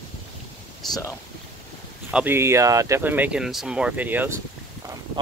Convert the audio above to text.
So I'll be definitely making some more videos.